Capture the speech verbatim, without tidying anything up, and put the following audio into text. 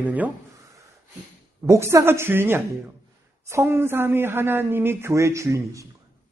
교회는요, 목사가 주인이 아니에요. 성삼위 하나님이 교회 주인이신 거예요.